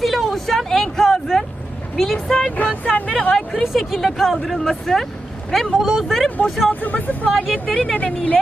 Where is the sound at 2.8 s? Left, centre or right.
Left.